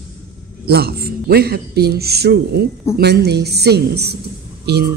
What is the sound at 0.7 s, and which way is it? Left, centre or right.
A man's voice, right.